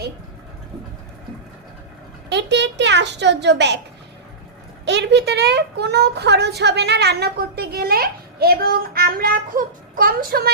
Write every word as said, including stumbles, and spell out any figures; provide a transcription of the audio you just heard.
এটি একটি আশ্চর্য ব্যাগ। এর ভিতরে কোনো খরচ হবে না রান্না করতে গেলে এবং আমরা খুব কম সময়।